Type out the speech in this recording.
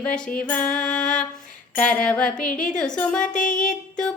Shiva. ಕರವ ಪಿಡಿದು ಸುಮತಿಯಿತ್ತು.